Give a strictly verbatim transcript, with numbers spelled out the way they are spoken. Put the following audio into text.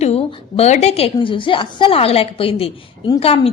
Birthday కేక్ని చూసి అస్సలు ఆగలేకపోయింది. ఇంకా.